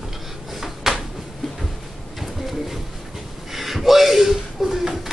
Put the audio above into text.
もういいよ。